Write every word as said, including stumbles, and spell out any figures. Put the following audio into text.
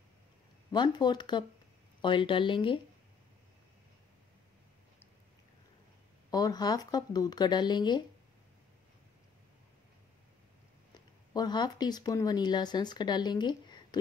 One fourth cup oil डालेंगे और half cup दूध का डालेंगे और half teaspoon vanilla essence का डालेंगे। तो।